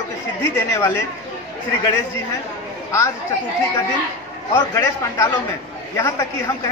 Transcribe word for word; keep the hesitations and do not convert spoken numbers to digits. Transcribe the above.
की सिद्धि देने वाले श्री गणेश जी हैं। आज चतुर्थी का दिन और गणेश पंडालों में यहाँ तक कि हम कहें।